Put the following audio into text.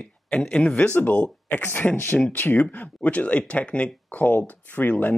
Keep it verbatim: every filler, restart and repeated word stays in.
An invisible extension tube, which is a technique called free